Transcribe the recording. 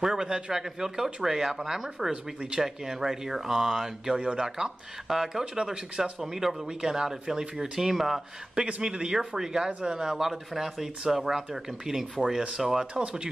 We're with head track and field coach Ray Appenheimer for his weekly check-in right here on GoYo.com. Coach, another successful meet over the weekend out at Findlay for your team. Biggest meet of the year for you guys, and a lot of different athletes were out there competing for you. So tell us what you